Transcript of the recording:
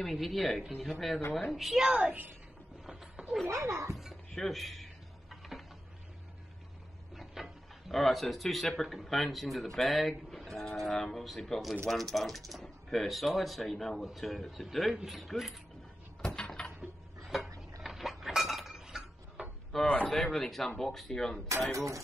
Me video, can you hop out of the way? Shush! Shush. Alright, so there's two separate components into the bag. Obviously probably one bunk per side, so you know what to do, which is good. Alright, so everything's unboxed here on the table.